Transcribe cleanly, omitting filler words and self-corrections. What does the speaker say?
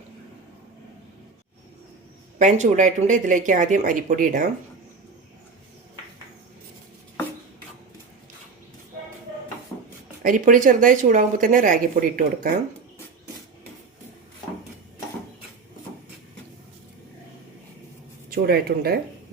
Pan ചൂടായിട്ടുണ്ട്. ഇതിലേക്ക് ആദ്യം അരിപ്പൊടി ഇടാം. അരിപ്പൊടി ചെറുതായി ചൂടാകുമ്പോൾ തന്നെ റാഗിപ്പൊടി ഇട്ട് കൊടുക്കാം. ചൂടായിട്ടുണ്ട്.